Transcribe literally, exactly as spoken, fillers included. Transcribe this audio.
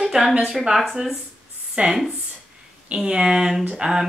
I've done mystery boxes since, and um,